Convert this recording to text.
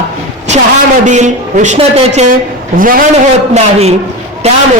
चहामधील उष्णतेचे वहन होत नाही, त्यामुळे.